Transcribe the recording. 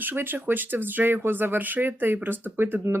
Швидше хочеться вже його завершити і приступити до.